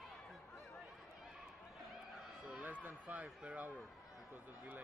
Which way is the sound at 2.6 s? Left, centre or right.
Right.